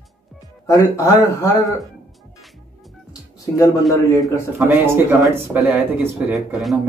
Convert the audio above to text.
हर हर हर single बंदा relate कर सकता है। हमें इसके कमेंट्स पहले आए थे कि इस पे रिएक्ट करें ना।